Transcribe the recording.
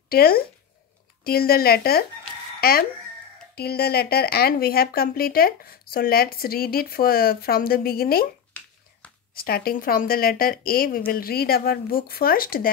Till the letter M, till the letter N we have completed. So let's read it from the beginning. Starting from the letter A, we will read our book first.